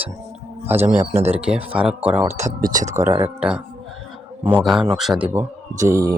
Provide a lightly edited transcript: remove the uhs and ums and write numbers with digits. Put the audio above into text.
আজ আমি আপনাদেরকে ফারাক করা অর্থাৎ বিচ্ছেদ করার একটা মগা নকশা দিব, যেই